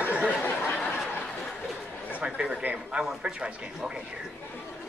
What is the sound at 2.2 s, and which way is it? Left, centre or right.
Speech, centre.